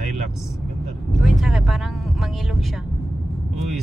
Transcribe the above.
Hilux. Ganda rin. Wait, sa akin, parang mangilog siya. Uy,